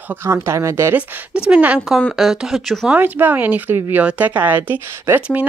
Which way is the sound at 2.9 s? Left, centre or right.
Right.